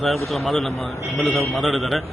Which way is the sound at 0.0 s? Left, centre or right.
Centre.